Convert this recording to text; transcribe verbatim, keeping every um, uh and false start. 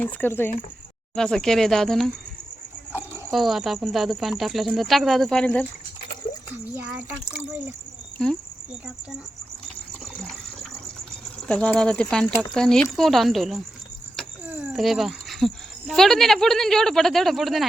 Mix करतोय. असं केलंय दादू ना. हो, आता आपण दादू पाणी टाकल्यानंतर टाक दादू पाणी तर. या टाकतो पहिलं. हं? हे टाकतो ना. तर दादा आता ते पाणी टाकतं आणि इतकं मोठं आणून ठेवलं. तर हे बा, सोडून दे ना, पडून दे ना, जेवढं पडत तेवढं पडून दे ना.